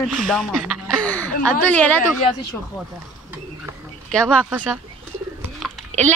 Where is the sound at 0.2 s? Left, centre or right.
Centre.